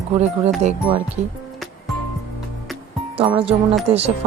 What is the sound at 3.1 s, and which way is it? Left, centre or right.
Speech, right.